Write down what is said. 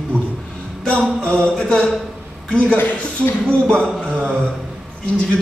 Там эта книга сугубо индивидуальная.